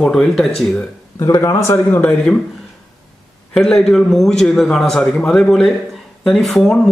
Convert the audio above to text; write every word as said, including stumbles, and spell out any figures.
ഫോട്ടോയിൽ ടച്ച് ചെയ്തത്. നിങ്ങളുടെ കാണാൻ സാധിക്കുന്നുണ്ടായിരിക്കും ഹെഡ്ലൈറ്റുകൾ മൂവ് ചെയ്യുന്നത് കാണാൻ സാധിക്കും. അതേപോലെ ഞാൻ ഈ ഫോൺ